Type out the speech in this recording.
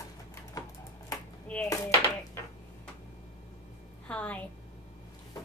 Yeah. Hi.